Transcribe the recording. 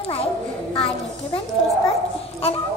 Life on YouTube and Facebook. And